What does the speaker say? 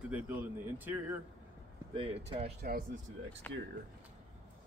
Did they build in the interior? They attached houses to the exterior.